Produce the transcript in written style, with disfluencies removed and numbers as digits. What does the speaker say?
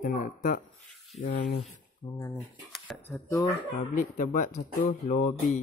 Kita nak letak dalam ni, ruangan ni. Satu public, kita buat satu lobby.